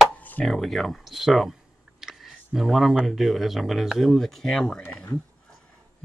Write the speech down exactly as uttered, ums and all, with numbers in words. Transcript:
There we go. So then what I'm gonna do is I'm gonna zoom the camera in.